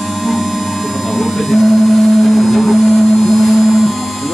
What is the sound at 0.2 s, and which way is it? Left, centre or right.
Music, centre.